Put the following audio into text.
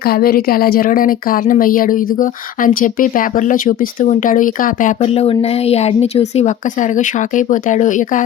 కావేరికి అలా జరగడానికి కారణమయ్యాడు. ఇదిగో అని చెప్పి పేపర్లో చూపిస్తూ ఉంటాడు. ఇక ఆ పేపర్లో ఉన్న యాడ్ని చూసి ఒక్కసారిగా షాక్ అయిపోతాడు. ఇక.